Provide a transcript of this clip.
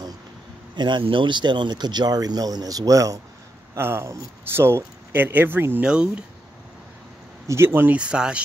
And I noticed that on the Kajari melon as well. So at every node, you get one of these size